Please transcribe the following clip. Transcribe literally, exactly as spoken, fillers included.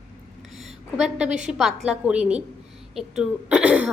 খুব একটা বেশি পাতলা করিনি, একটু।